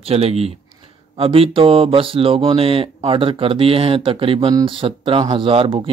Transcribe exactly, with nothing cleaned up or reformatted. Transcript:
चलेगी। अभी तो बस लोगों ने ऑर्डर कर दिए हैं, तकरीबन सत्रह हज़ार बुकिंग।